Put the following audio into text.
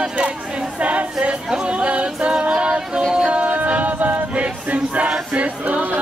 Degsim, sesės,